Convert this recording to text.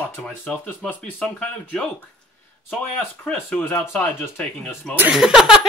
Thought to myself, this must be some kind of joke. So I asked Chris, who was outside just taking a smoke.